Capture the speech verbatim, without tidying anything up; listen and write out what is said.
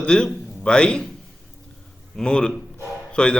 By நூறு. So இது.